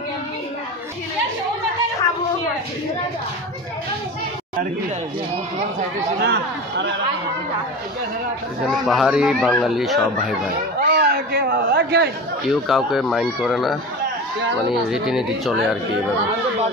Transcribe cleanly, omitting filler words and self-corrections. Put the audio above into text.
এখানে পাহাড়ি বাঙালি সব ভাই ভাই, কেউ কাউকে মাইন্ড করে না, মানে রীতিনীতি চলে আর কি এভাবে।